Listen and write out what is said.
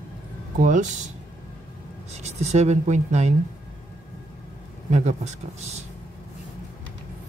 Equals 67.9 megapascals.